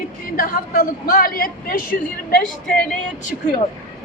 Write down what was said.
Gittiğinde haftalık maliyet 525 TL'ye çıkıyor.